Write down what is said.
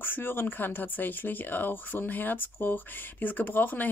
Führen kann tatsächlich. Auch so ein Herzbruch, dieses gebrochene